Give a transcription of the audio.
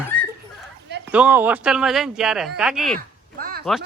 તું હોસ્ટેલમાં જઈને ત્યારે કાકી.